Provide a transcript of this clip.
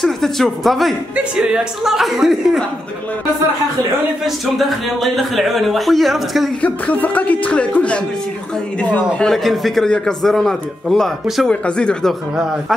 حتى تشوفوا صافي. داكشي reaction الله يرحمك. صراحة خلعوني فاش شفتهم داخلين، والله الا خلعوني واحد. وي عرفت كتدخل الفرقة كيتخلع كلشي. كلشي كيبقى يدير فيهم. ولكن الفكرة ديالك الزيرو ناضيه والله مشوقة. زيد واحدة أخرى.